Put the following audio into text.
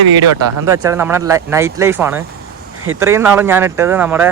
Video കേട്ടോ. എന്താ വെച്ചാൽ നമ്മുടെ നൈറ്റ് ലൈഫാണ്. ഇത്രയും നാളും ഞാൻ ഇട്ടത് നമ്മുടെ